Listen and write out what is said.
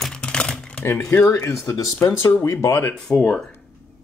And here is the dispenser we bought it for.